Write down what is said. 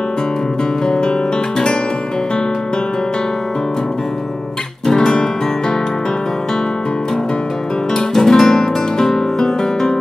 (no speech)